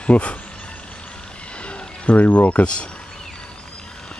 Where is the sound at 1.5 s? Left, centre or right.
Left.